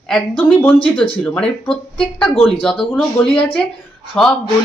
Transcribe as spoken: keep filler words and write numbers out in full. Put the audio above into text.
একদমই বঞ্চিত ছিল। মানে প্রত্যেকটা গলি, যতগুলো গলি আছে সব গলি।